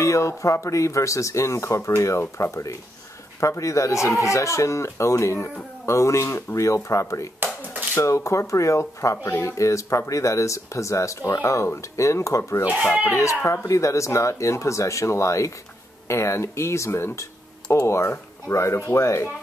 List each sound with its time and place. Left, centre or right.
0.0 s speech: left
13.4 s speech: left
13.7 s speech: left